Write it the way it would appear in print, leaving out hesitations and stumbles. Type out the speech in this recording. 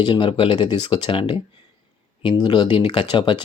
కేజీల మిరపకాయలు అయితే తీసుకొచ్చానండి. ఇందులో దీన్ని కచ్చా పచ్చ.